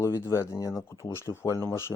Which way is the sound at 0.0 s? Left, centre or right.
Left.